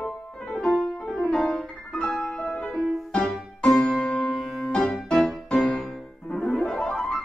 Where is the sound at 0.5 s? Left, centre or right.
Centre.